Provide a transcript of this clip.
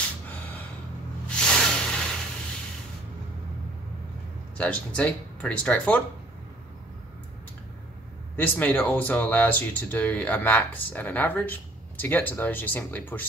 So as you can see, pretty straightforward. This meter also allows you to do a max and an average. To get to those, you simply push